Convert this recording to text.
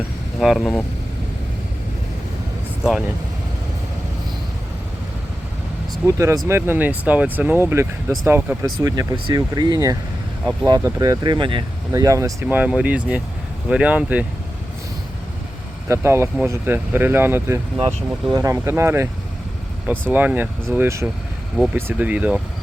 Гарному стані. Скутер розмитнений, ставиться на облік, доставка присутня по всій Україні, оплата при отриманні. В наявності маємо різні варіанти. Каталог можете переглянути в нашому телеграм-каналі. Посилання залишу в описі до відео.